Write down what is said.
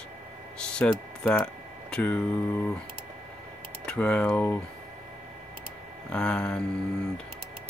Set that to 12 and